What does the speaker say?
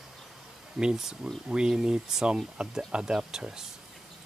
Means we need some adapters.